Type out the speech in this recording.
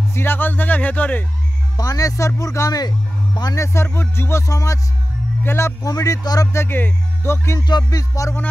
শিরাকোল থেকে ভেতরে বানেশ্বরপুর গ্রামে বানেশ্বরপুর যুব সমাজ ক্লাব কমিটির তরফ থেকে দক্ষিণ 24 পরগনা।